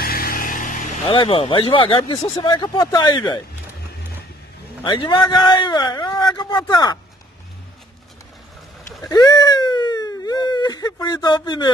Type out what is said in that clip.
Vai lá, Ivan, vai devagar, porque senão você vai capotar aí, velho. Vai devagar aí, velho. Vai capotar. Ih, fritou o pneu.